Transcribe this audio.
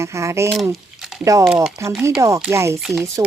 นะคะ เร่งดอกทำให้ดอกใหญ่สีส